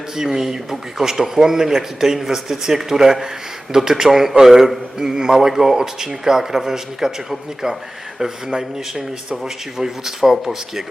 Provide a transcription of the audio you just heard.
I kosztochłonnym, jak i te inwestycje, które dotyczą małego odcinka krawężnika czy chodnika w najmniejszej miejscowości województwa opolskiego.